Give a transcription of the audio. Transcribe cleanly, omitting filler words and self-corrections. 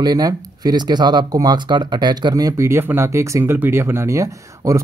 लेना है। फिर इसके साथ आपको marks card attach करनी है, पीडीएफ बना के एक सिंगल पीडीएफ बनानी है और।